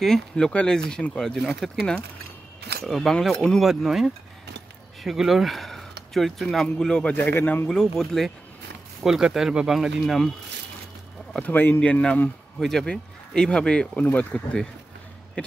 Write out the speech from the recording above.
Localisation করার জন্য, অর্থাৎ কিনা বাংলা অনুবাদ নয়, সেগুলোর চরিত্রের নামগুলো বা জায়গার নামগুলোও বদলে কলকাতার বা বাঙালির নাম অথবা ইন্ডিয়ান নাম হয়ে যাবে, এইভাবে অনুবাদ করতে। এটা।